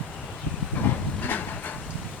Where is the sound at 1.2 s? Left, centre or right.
Left.